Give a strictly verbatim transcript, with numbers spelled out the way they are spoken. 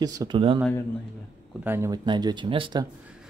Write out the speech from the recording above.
Туда, наверное, или куда-нибудь найдете место.